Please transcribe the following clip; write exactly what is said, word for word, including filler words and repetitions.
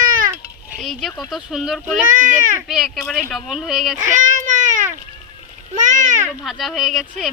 এই যে কত সুন্দর করে ফুলে ফেপে একেবারে ডবল হয়ে গেছে, এগুলো ভাজা হয়ে গেছে।